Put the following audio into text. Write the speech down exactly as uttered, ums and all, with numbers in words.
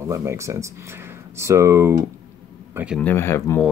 That makes sense. So I can never have more.